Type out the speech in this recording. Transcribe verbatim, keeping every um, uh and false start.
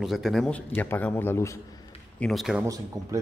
Nos detenemos y apagamos la luz y nos quedamos en completo.